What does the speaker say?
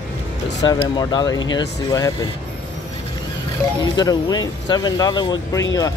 Put $7 more in here, see what happens. You gotta win. $7 will bring you.